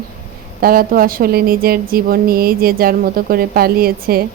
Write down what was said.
তারা তো আসলে নিজের জীবন নিয়েই যে যার মতো করে পালিয়েছে।